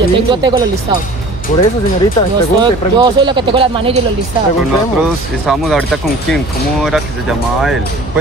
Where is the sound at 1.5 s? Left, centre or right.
Centre.